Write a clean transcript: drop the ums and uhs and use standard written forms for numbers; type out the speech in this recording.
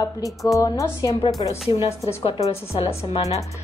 Aplico, no siempre, pero sí unas 3-4 veces a la semana.